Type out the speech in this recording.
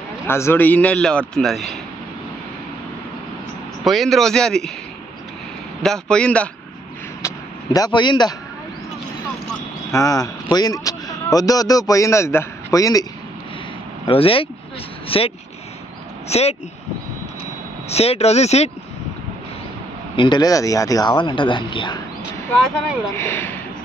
అది చూడు, ఈ నెలలో పడుతుంది అది. పోయింది రోజే అది. దా పోయిందా, దా పోయిందా, పోయింది. వద్దు వద్దు, పోయింది అది, దా పోయింది. రోజే set set set Rosie set. ఇంటలేదు అది, అది కావాలంట దానికి. వాసన.